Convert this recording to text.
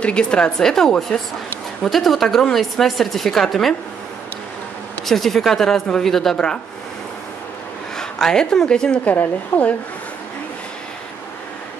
Регистрация. Это офис. Вот это вот огромная стена с сертификатами. Сертификаты разного вида добра. А это магазин на Корале. Hello.